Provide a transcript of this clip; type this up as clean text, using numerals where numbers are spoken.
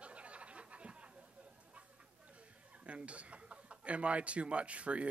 And am I too much for you?